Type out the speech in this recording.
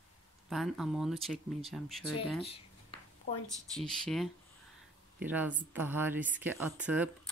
Ben ama onu çekmeyeceğim. Şöyle Çek. Ponçik. İşi biraz daha riske atıp.